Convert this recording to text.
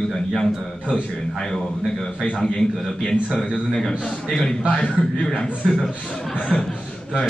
等一样的特权，还有那个非常严格的鞭策，就是那个一个礼拜 review 两次的，对。